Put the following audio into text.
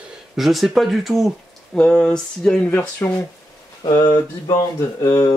Je sais pas du tout s'il y a une version B-Band.